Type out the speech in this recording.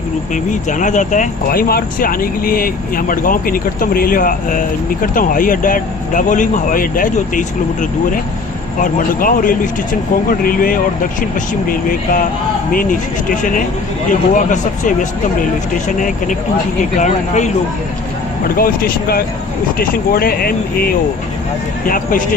रूप में भी जाना जाता है। हवाई मार्ग से आने के लिए यहाँ मडगांव के निकटतम हवाई अड्डा डाबोलिम हवाई अड्डा है जो 23 किलोमीटर दूर है। और Madgaon railway station Konkan railway और दक्षिण पश्चिम रेलवे का मेन स्टेशन है। ये गोवा का सबसे व्यस्ततम रेलवे स्टेशन है। कनेक्टिविटी के कारण कई लोग मडगांव स्टेशन का स्टेशन कोड है MAO। यहाँ पर।